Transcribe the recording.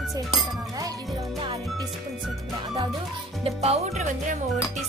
சேர்த்துக்கனால இதில் வந்து அரை டீஸ்பூன் சேர்த்துக்கிறோம். அதாவது இந்த பவுட்ரு வந்து நம்ம ஒரு.